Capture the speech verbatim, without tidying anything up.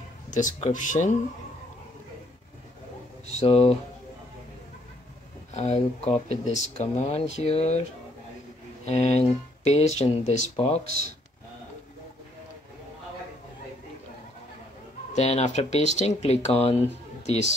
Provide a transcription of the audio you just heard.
description. So I'll copy this command here and paste in this box. Then after pasting, click on this.